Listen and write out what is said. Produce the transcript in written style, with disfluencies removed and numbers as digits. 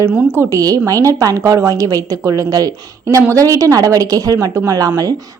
முன்கூட்டியே minor PAN card வாங்கி வைத்துக் கொள்ளுங்கள். இந்த முதலீட்டு நடவடிக்கைகள் மட்டுமல்லாமல்